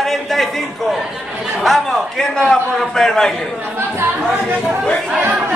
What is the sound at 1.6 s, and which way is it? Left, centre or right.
A man's voice, centre.